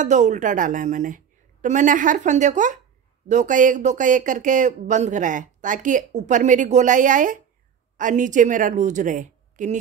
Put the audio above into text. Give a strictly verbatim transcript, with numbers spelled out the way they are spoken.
दो उल्टा डाला है मैंने। तो मैंने हर फंदे को दो का एक दो का एक करके बंद करा है ताकि ऊपर मेरी गोलाई आए और नीचे मेरा लूज रहे कि।